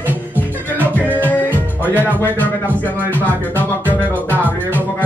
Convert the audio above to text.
Oye la vuelta lo que estamos haciendo en el patio, estamos aquí de notable. Y es como que